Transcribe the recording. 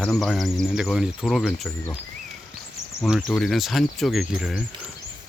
다른 방향이 있는데 거기는 이제 도로변 쪽이고, 오늘 또 우리는 산 쪽의 길을.